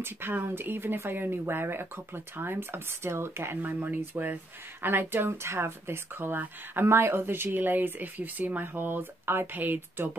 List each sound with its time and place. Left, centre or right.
0.0 s speech: right
3.6 s speech: right
6.3 s speech: right
6.9 s speech: right